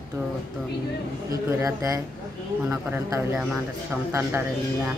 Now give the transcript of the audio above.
একটু ই করে দেয় মনে করেন, তাহলে আমার সন্তানটারে নিয়ে।